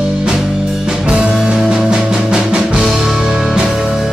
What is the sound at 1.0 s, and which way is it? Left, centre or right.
Music, right.